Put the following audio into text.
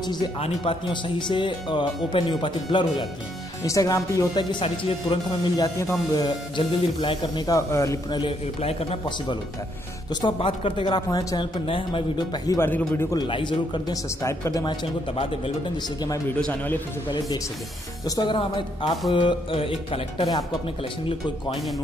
चीज़ें आ नहीं पाती हैं और सही से ओपन नहीं हो पाती, ब्लर हो जाती हैं। इंस्टाग्राम पे ये होता है कि सारी चीज़ें तुरंत हमें मिल जाती हैं, तो हम जल्दी जल्दी रिप्लाई करना पॉसिबल होता है। दोस्तों आप बात करते हैं, अगर आप हमारे चैनल पर नए हैं, हमारी वीडियो पहली बार देखो, वीडियो को लाइक जरूर कर दें, सब्सक्राइब कर दें हमारे चैनल को, दबा दें बेल बटन, जिससे कि हमारे वीडियो आने वाले सबसे पहले देख सकें। दोस्तों अगर आप एक कलेक्टर हैं, आपको अपने कलेक्शन के लिए कोई कॉइन या नोट